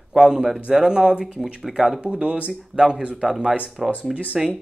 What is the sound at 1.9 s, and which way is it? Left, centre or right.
Speech, right.